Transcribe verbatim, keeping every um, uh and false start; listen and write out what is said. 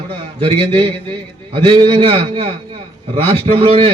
జరిగింది. అదేవిధంగా రాష్ట్రంలోనే.